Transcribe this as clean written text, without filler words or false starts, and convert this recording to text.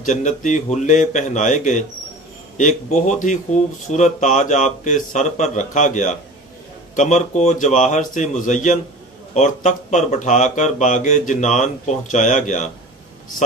जन्नती हुल्ले पहनाए गए। एक बहुत ही खूबसूरत ताज आपके सर पर रखा गया। कमर को जवाहर से मुज़य्यन और तख्त पर बैठाकर बागे जनान पहुंचाया गया।